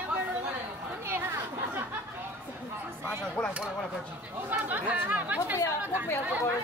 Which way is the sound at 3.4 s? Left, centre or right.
Centre.